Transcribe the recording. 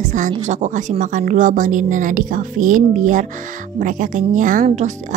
Terus aku kasih makan dulu Abang Din dan adik Kavin biar mereka kenyang. Terus